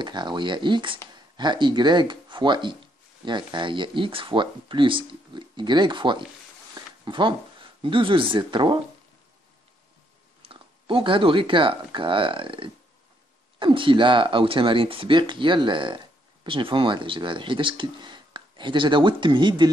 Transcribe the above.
ها هي x، ها y fois i، ياك؟ ها هي x fois plus y fois i، مفهوم؟ ندوزو ل Z 3. Donc هادو غير ك أمثلة أو تمارين تطبيقية باش نفهموا هذا العجب هذا، حيتاش هذا هو التمهيد ديال.